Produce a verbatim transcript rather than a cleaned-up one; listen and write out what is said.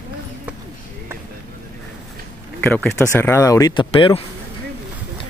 Creo que está cerrada ahorita, pero